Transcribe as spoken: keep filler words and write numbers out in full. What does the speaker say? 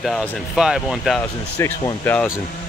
Thousand, five one thousand, six one thousand.